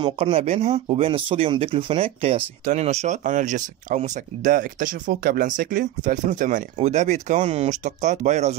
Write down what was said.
مقارنة بينها وبين الصوديوم ديكلوفيناك قياسي. تاني نشاط analgesic أو مسكن، ده اكتشفه كابلانسيكلي في 2008، وده بيتكون من مشتقات.